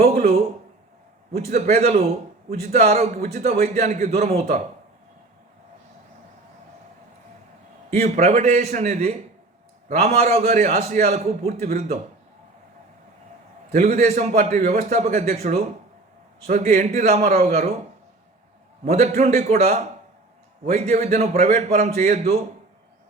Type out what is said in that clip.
రోగులు, ఉచిత పేదలు ఉచిత వైద్యానికి దూరం అవుతారు. ఈ ప్రైవేటైజేషన్ అనేది రామారావు గారి ఆశయాలకు పూర్తి విరుద్ధం. తెలుగుదేశం పార్టీ వ్యవస్థాపక అధ్యక్షుడు స్వర్గీయ ఎన్టీ రామారావు గారు మొదటి నుండి కూడా వైద్య విద్యను ప్రైవేట్ పరం చేయొద్దు.